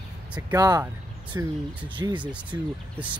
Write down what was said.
To God, to Jesus, to the